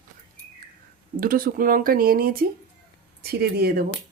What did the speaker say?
দুটো শুকনো লঙ্কা নিয়ে নিয়েছি, ছিঁড়ে দিয়ে দেবো।